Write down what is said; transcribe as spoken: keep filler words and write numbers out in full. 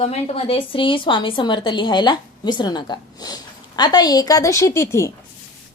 कमेंटमध्ये श्री स्वामी समर्थ लिहायला विसरू नका. आता एकादशी तिथी.